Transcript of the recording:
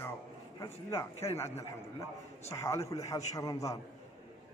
فهمت؟ لا، كاين عندنا الحمد لله. صح، على كل حال شهر رمضان.